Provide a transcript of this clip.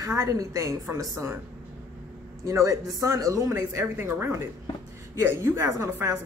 Hide anything from the sun. You know, the sun illuminates everything around it. Yeah, you guys are going to find some